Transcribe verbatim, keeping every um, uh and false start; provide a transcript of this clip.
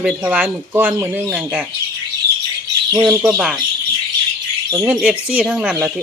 ไปถวายมื้อก่อนมื้อนึงนั่นก็ หมื่นกว่าบาท ก็เงิน เอฟ ซี ทั้งนั้นล่ะที่